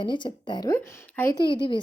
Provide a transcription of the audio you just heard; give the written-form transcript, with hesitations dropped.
చెప్తారు. అయితే ఇది.